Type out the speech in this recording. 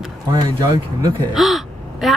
I ain't joking, look at it. That